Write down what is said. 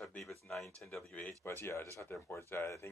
I believe it's 910W8, but yeah, I just have to import that. I think.